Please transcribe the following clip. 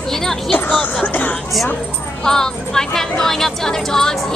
You know, he loves other dogs. Yeah. I've had him going up to other dogs.